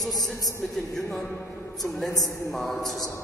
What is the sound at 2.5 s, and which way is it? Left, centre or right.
Speech, centre.